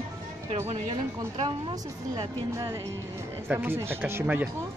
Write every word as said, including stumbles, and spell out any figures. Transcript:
Pero bueno, ya lo encontramos. Esta es la tienda de... Estamos en Takashimaya. Shinjuku.